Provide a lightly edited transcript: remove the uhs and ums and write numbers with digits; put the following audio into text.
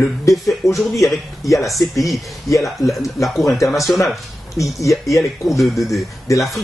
Le défait aujourd'hui, il y a la CPI, il y a la Cour internationale, il y a les cours de l'Afrique.